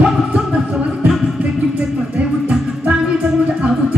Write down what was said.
쏘가쏘가리탕 맵긴 맵다 매운탕 많이 먹으면 아무탕.